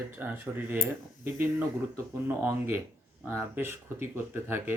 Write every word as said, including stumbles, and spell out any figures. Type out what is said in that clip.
শরীরে বিভিন্ন গুরুত্বপূর্ণ অঙ্গে বেশ ক্ষতি করতে থাকে।